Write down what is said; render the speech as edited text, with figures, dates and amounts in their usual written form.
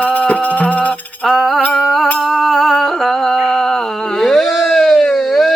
ఆ.